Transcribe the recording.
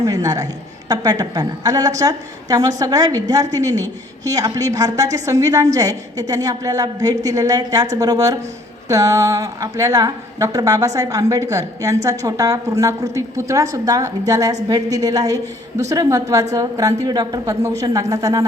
मिळणार आहे टप्प्याटप्प्यानं. आलं लक्षात? त्यामुळे सगळ्या विद्यार्थिनींनी ही आपली भारताचे संविधान जे आहे ते त्यांनी आपल्याला भेट दिलेलं आहे. त्याचबरोबर आपल्याला डॉक्टर बाबासाहेब आंबेडकर यांचा छोटा पूर्णाकृती पुतळासुद्धा विद्यालयास भेट दिलेला आहे. दुसरं महत्त्वाचं, क्रांतीवीर डॉक्टर पद्मभूषण नागनाथअण्णा.